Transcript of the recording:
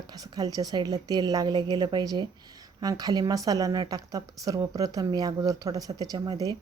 असं खालच्या साईडला तेल लागलं गेलं पाहिजे आणि खाली मसाला न टाकता सर्वप्रथम मी अगोदर थोडासा त्याच्यामध्ये.